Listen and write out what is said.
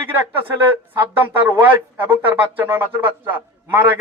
একটা ছেলে সাদ্দাম, তার ওয়াইফ এবং তার বাচ্চা 9 মাসের বাচ্চা মারা।